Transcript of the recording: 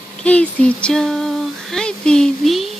Casey Joe, hi baby.